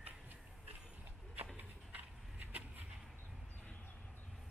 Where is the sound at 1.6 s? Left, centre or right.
Right.